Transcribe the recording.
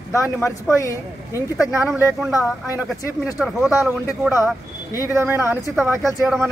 దాన్ని మర్చిపోయి ఇంకిత జ్ఞానం లేకుండా ఆయన ఒక చీఫ్ మినిస్టర్ హోదాలో ఉండి కూడా ఈ విధమైన అనుచిత వ్యాఖ్యలు చేయడం.